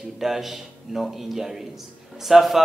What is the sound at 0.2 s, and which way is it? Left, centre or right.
A man's voice, centre.